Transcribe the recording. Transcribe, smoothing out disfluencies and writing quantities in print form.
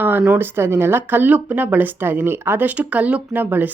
ನೋಡಿಸ್ತಾ ಇದ್ದೀನಲ್ಲ, ಕಲ್ಲುಪ್ಪನ್ನ ಬಳಸ್ತಾ ಇದ್ದೀನಿ. ಆದಷ್ಟು ಕಲ್ಲುಪ್ಪನ್ನ ಬಳಸಿ.